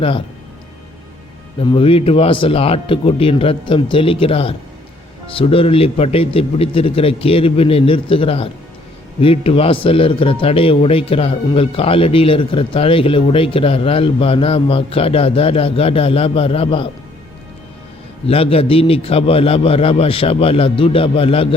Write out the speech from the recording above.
நம்ம வீட்டு வாசல் ஆட்டுக்குட்டியின் ரத்தம் தெளிக்கிறார். சுடரொளி பட்டயத்தை பிடித்திருக்கிற கேருபீனை நிறுத்துகிறார். வீட்டு வாசலில் இருக்கிற தடையை உடைக்கிறார். உங்கள் காலடியில் இருக்கிற தடைகளை உடைக்கிறார். ரல் பனா கடா தடா கடா லபா ரபா லக தீனி கபா லபா ரபா ஷபா ல துடபா லக.